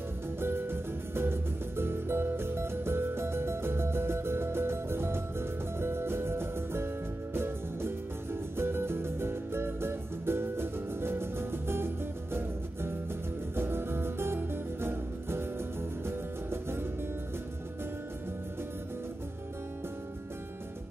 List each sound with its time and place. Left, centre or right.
0.4 s music: right